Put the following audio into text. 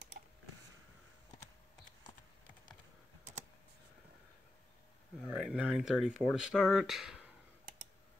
All right, 9:34 to start.